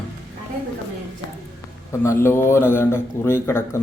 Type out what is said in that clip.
കടയിൽ നിന്നൊക്കെ മേടിച്ചാ. അപ്പം നല്ലപോലെ അതേണ്ട കുറുകി കിടക്കുന്ന.